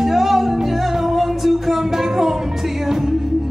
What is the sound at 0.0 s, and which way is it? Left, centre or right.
Music, centre.